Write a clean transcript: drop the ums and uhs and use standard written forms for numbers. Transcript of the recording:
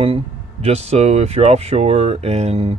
Just so if you're offshore and